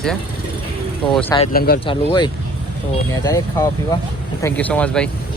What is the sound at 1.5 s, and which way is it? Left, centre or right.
Speech, left.